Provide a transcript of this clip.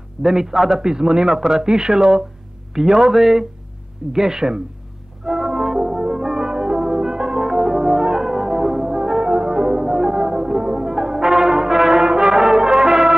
במצעד הפזמונים הפרטי שלו, Piove גשם.